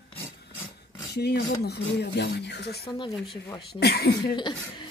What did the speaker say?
Się linia wodna choruje, a biała nie. Zastanawiam się właśnie.